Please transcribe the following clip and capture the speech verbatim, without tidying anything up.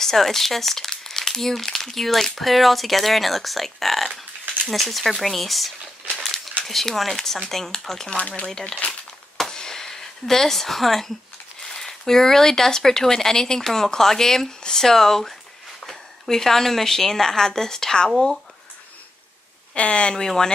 So it's just, you, you like put it all together and it looks like that. And this is for Bernice, because she wanted something Pokemon related. This one, we were really desperate to win anything from a claw game, so we found a machine that had this towel and we won it.